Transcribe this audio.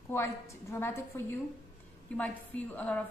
Quite dramatic for you. You might feel a lot of